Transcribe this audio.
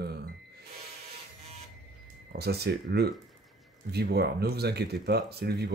Alors ça c'est le vibreur, ne vous inquiétez pas, c'est le vibreur.